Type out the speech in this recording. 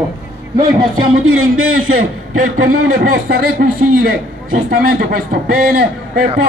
Noi possiamo dire invece che il comune possa requisire giustamente questo bene e possa.